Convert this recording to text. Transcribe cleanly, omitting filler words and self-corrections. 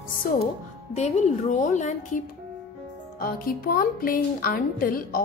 So they will roll and keep on playing until